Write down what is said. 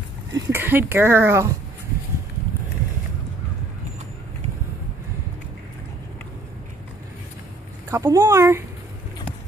Good girl. Couple more.